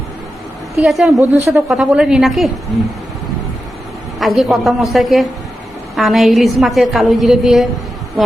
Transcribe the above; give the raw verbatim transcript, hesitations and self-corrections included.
ঠিক আছে, আমি বন্ধুদের সাথে কথা বলে নিই নাকি? হুম। আজকে কর্তা মশাইকে মানে ইলিশ মাছের কালো জিরে দিয়ে।